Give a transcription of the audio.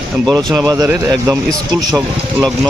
বড়চওনা বাজারের একদম স্কুল সংলগ্ন।